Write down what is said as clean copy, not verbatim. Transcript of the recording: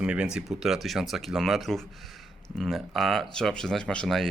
Mniej więcej 1500 kilometrów, a trzeba przyznać, maszyna